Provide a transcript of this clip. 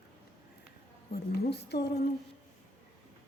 В одну сторону.